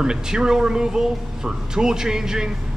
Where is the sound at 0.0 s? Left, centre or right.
Centre.